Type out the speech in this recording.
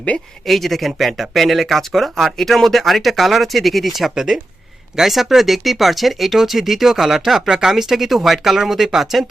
এই যে দেখেন প্যান্টটা, প্যানেলে কাজ করা। আর এটার মধ্যে আরেকটা কালার আছে, দেখিয়ে দিচ্ছি আপনাদের। গাইস, আপনারা দেখতেই পারছেন এটা হচ্ছে দ্বিতীয় কালারটা। আপনারা কামিজটা কিন্তু হোয়াইট কালার মধ্যে পাচ্ছেন।